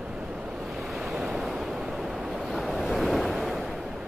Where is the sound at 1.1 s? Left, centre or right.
Centre.